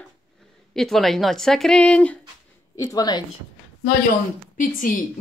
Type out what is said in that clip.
Itt van egy nagy szekrény, itt van egy nagyon pici.